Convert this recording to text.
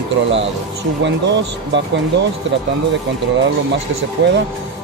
Controlado. Subo en 2, bajo en 2, tratando de controlar lo más que se pueda.